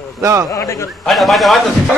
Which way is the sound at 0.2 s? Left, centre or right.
Right.